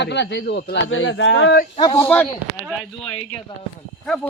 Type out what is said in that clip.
પેલા જઈ જુઓ, પેલા જઈ. એ પોપટ. જાય જુઓ, એ ગયા તારા. એ.